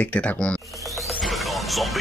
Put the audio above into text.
দেখতে থাকুন।